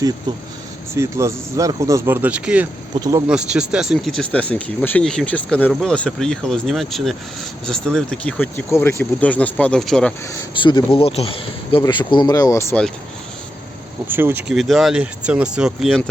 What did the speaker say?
Світла. Зверху у нас бардачки, потолок у нас чистесенький, чистесенький. В машині хімчистка не робилася, приїхала з Німеччини, застелив такі хоч ті коврики, бо дощ нас падав вчора, всюди болото. Добре, що коло МРЕО асфальт. Обшивочки в ідеалі. Це у нас цього клієнта.